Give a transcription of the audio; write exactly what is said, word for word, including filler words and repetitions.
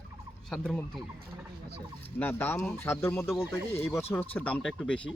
সাধ্যের মধ্যেই। আচ্ছা, না, দাম সাধ্যের মধ্যে বলতে কি, এই বছর হচ্ছে দামটা একটু বেশি।